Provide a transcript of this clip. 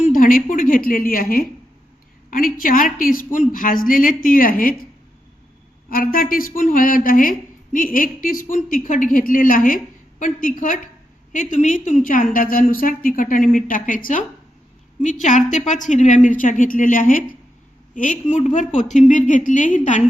धणेपूड घेतलेली आहे आणि 4 टीस्पून भाजलेले तीळ आहेत. अर्धा टीस्पून हळद आहे. मी 1 टीस्पून तिखट घेतलेलं आहे, पण तिखट हे तुम्ही तुमच्या अंदाजानुसार तिखट आणि मीठ टाकायचं. मी 4 ते 5 हिरव्या मिरच्या घेतलेल्या आहेत. एक मूठभर कोथिंबीर घेतली, ही दांडी.